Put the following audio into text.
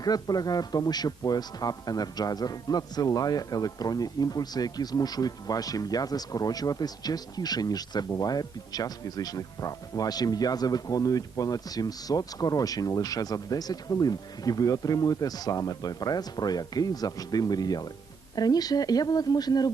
Секрет полягає в тому, що пояс Up Energizer надсилає електронні імпульси, які змушують ваші м'язи скорочуватись частіше, ніж це буває під час фізичних вправ. Ваші м'язи виконують понад 700 скорочень лише за 10 хвилин, і ви отримуєте саме той прес, про який завжди мріяли. Раніше я була змушена.